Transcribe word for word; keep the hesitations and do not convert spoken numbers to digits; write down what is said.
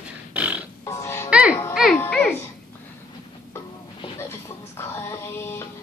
Mm, mm, mm.